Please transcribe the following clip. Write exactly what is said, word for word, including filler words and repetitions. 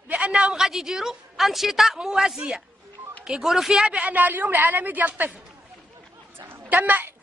بأنهم غادي يديروا أنشطة موازية كيقولوا فيها بان اليوم العالمي ديال الطفل. تم.